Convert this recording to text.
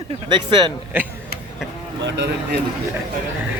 দেখছেন?